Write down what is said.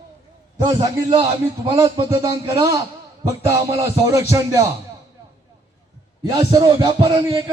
तर सांगितलं, आम्ही तुम्हालाच मतदान करा, फक्त आम्हाला संरक्षण द्या. या सर्व व्यापाऱ्यांनी एक.